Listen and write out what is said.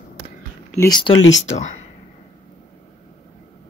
Listo, listo.